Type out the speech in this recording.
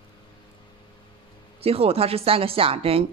最后它是3个下针。